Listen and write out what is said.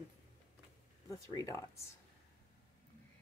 The three dots.